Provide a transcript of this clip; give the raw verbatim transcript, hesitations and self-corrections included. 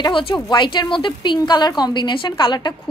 এটা হচ্ছে হোয়াইটের মধ্যে pink colour combination, কালারটা।